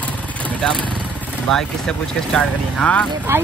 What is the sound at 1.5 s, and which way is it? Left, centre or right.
Speech, centre.